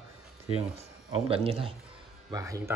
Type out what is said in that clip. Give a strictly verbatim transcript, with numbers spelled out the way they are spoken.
thuyền ổn định như thế này. Và hiện tại.